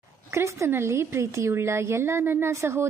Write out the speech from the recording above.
ಕ್ರಿಸ್ತನಲ್ಲಿ ಪ್ರೀತಿಯುಳ್ಳ ಎಲ್ಲ ನನ್ನ ಸಹೋದರ.